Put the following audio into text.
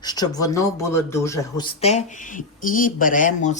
Щоб воно було дуже густе, і беремо.